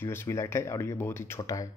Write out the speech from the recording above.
USB light है और ये बहुत ही छोटा है।